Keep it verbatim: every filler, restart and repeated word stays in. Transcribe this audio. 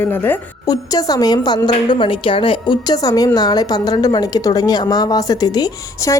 ഉച്ച സമയം പന്ത്രണ്ട് മണിക്കാണ്. ഉച്ച സമയം നാളെ പന്ത്രണ്ട് മണിക്ക് തുടങ്ങിയ അമാവാസ്യ തിഥി ശനി.